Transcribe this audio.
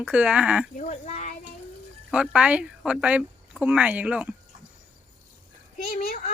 เครือฮะ อย่าหดลายได้ หดไปหดไปคุ้มใหม่อีกลูก พี่มิว.